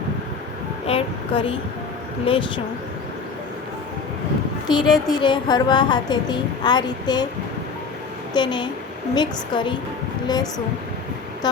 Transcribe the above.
Add કરી લેશું. ધીરે ધીરે હળવા હાથેથી આ રીતે તેને મિક્સ કરી લેશું.